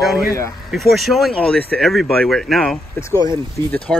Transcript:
Down here. Yeah. Before showing all this to everybody right now, let's go ahead and feed the